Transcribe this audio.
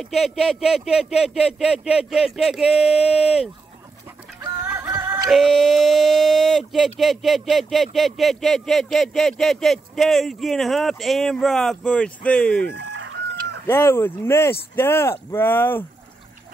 Chickens! He's getting humped and robbed for his food. That was messed up, bro.